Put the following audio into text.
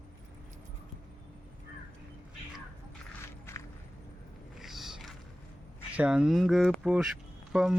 ശംഖുപുഷ്പം.